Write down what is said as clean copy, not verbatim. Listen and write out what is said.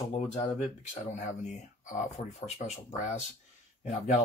Loads out of it because I don't have any 44 special brass, and I've got a